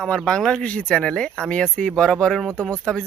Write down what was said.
আমার বাংলার কৃষি চ্যানেলে। আমি আছি বরাবরের মতো মোস্তাফিজ।